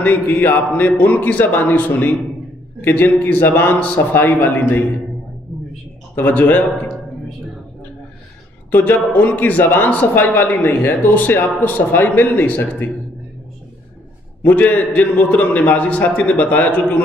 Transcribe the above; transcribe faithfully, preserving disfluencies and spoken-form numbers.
नहीं की, आपने उनकी ज़बानी सुनी कि जिनकी ज़बान सफाई वाली नहीं है। तवज्जो है आपकी? तो जब उनकी ज़बान सफाई वाली नहीं है तो उससे आपको सफाई मिल नहीं सकती। मुझे जिन मोहतरम नमाजी साथी ने बताया, चूँकि।